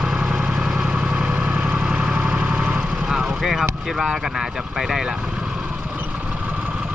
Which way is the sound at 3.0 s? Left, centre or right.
Centre.